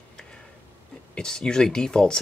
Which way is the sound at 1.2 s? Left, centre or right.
Centre.